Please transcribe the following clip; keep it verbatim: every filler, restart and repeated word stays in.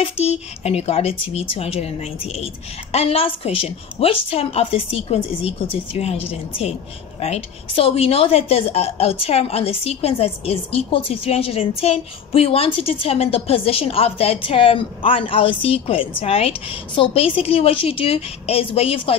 fifty, and we got it to be two hundred ninety-eight. And last question, which term of the sequence is equal to three hundred ten, right? So we know that there's a, a term on the sequence that is equal to three hundred ten. We want to determine the position of that term on our sequence, right? So basically what you do is where you've got